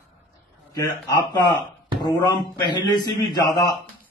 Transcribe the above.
कि आपका प्रोग्राम पहले से भी ज्यादा।